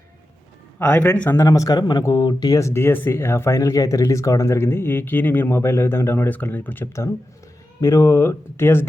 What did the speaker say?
Hi friends, అందరూ నమస్కారం. మనకు టీఎస్డిఎస్సి ఫైనల్కి అయితే రిలీజ్ కావడం జరిగింది. ఈ కీని మీరు మొబైల్లో ఏ విధంగా డౌన్లోడ్ చేసుకోవాలని ఇప్పుడు చెప్తాను. మీరు టీఎస్.